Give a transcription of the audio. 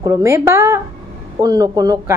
ক্রমে বা অন্য কোনো।